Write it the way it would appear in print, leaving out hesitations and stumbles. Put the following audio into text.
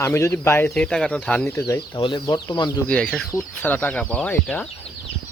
আমি যদি বাইরে থেকে টাকাটা ধার নিতে যাই, তাহলে বর্তমান যুগে এসে সুদ ছাড়া টাকা পাওয়া এটা।